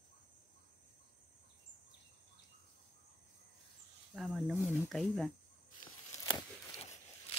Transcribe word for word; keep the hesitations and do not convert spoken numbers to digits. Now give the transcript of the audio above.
Ba mình nó nhìn không kỹ bạn.